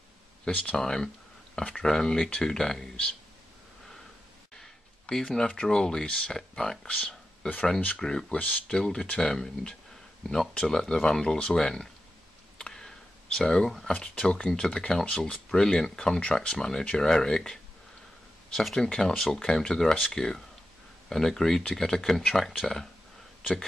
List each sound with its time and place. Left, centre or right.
0.7 s speech: centre
5.1 s speech: centre; by 7.6 s left
8.0 s speech: centre
8.3 s speech: left
12.5 s a sound: centre
13.9 s speech: centre